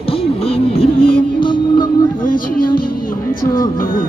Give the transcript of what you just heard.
当年一片蒙蒙，何须要云作？